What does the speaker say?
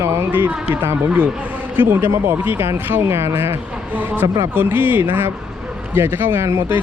น้องที่ติดตามผมอยู่ คือผมจะมาบอกวิธีการเข้างานนะฮะ สำหรับคนที่นะครับ อยากจะเข้างานมอเตอร์